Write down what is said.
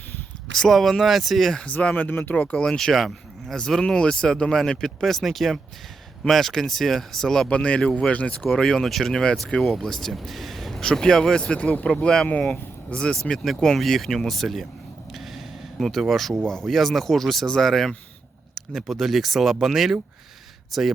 Слава нації! З вами Дмитро Каланча. Звернулися до мене підписники, мешканці села Банилів Вижницького району Чернівецької області, щоб я висвітлив проблему з смітником в їхньому селі. Звернути вашу увагу. Я знаходжуся зараз неподалік села Банилів. Це є